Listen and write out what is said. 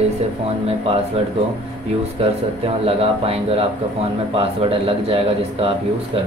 इसे फ़ोन में पासवर्ड को यूज़ कर सकते हैं और लगा पाएंगे और आपका फ़ोन में पासवर्ड लग जाएगा जिसका आप यूज़ कर।